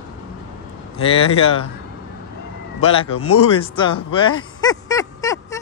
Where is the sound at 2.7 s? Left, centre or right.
Centre.